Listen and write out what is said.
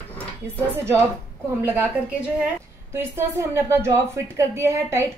इस तरह से जॉब को हम लगा करके जो है, तो इस तरह से हमने अपना जॉब फिट कर दिया है, टाइट।